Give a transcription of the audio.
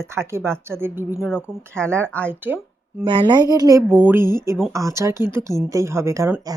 থাকে বাচ্চাদের বিভিন্ন রকম খেলার আইটেম। মেলায় গেলে বড়ি এবং আচার কিন্তু কিনতেই হবে, কারণ।